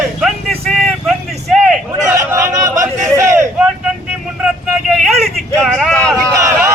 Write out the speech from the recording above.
ಬಂಧಿಸಿ, ಬಂಧಿಸಿ! 420 ಮುನಿರತ್ನಗೆ ಹೇಳಿ ಧಿಕ್ಕಾರ.